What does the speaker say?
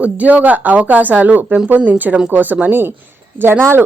ఉద్యోగ అవకాశాలు పెంపొందించడం కోసమని జనాలు.